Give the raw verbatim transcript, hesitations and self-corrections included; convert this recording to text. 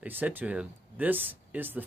They said to him, "This is the